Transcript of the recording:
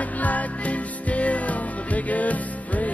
Lightning's still the biggest thrill.